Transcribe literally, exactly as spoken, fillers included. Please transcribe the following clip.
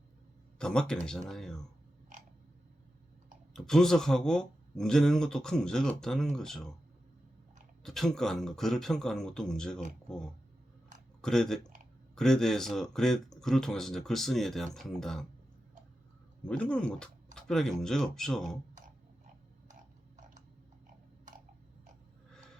다 맞게 내잖아요. 분석하고 문제 내는 것도 큰 문제가 없다는 거죠. 또 평가하는 거, 글을 평가하는 것도 문제가 없고, 글에, 대, 글에 대해서, 글에, 글을 통해서 이제 글쓴이에 대한 판단, 뭐 이런 거는 뭐 특, 특별하게 문제가 없죠.